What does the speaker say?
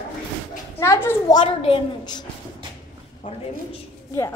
Now just water damage. Water damage? Yeah.